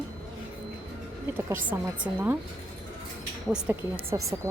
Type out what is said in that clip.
І така ж сама ціна. Ось такі, це все класно.